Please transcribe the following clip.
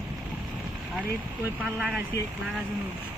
আর এই ওই পাল লাগাইছি।